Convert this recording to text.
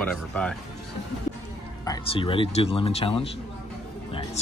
Whatever, bye. All right, so you ready to do the lemon challenge? All right.